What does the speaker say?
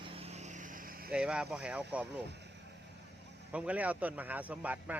เลยว่าบ่ให้เอากรอบรูป ผมก็เลยเอาต้นมหาสมบัติมา